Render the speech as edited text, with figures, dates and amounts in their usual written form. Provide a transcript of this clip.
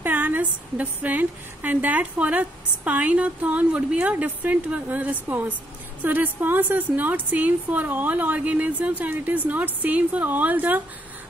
Pan is different, and that for a spine or thorn would be a different response. So response is not same for all organisms and it is not same for all the